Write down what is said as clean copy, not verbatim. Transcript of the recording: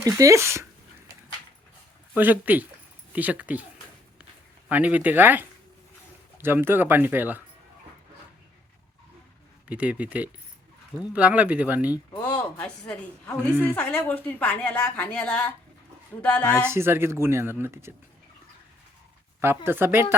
पितेस? हो शक्ती, ती शक्ती पाणी पिते काय? जमतोय का पाणी प्यायला? पिते पिते, खूप चांगला पिते पाणी. हो, अशी सरी हावरी सरी सगळ्या गोष्टी, पाण्याला, खाण्याला, दुधाला. आशी सारखीच गुण येणार ना तिच्यात. बाप तसा बेटा.